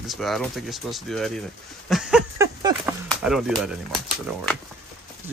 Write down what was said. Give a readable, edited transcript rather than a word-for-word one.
But I don't think you're supposed to do that either. I don't do that anymore, so don't worry.